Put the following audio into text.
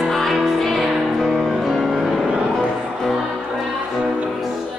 I can.